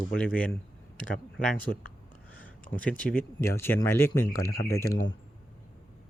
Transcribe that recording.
บริเวณนะครับล่างสุด ของเส้นชีวิต เดี๋ยวเขียนหมายเลข1ก่อนนะครับ เดี๋ยวจะงง